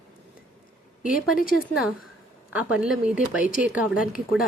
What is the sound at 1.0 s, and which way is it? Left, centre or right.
Speech, left.